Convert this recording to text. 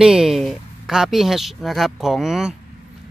นี่ค่า pH นะครับของ